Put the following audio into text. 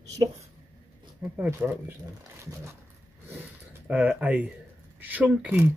Stuff. I broke this now. No. A chunky.